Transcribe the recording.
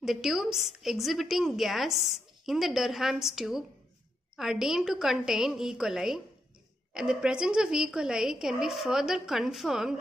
The tubes exhibiting gas in the Durham's tube are deemed to contain E. coli, and the presence of E. coli can be further confirmed.